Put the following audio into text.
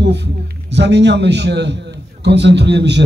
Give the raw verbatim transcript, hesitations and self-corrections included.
Zamieniamy się, koncentrujemy się.